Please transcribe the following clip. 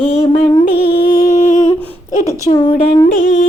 ఏమండి ఇటు చూడండి.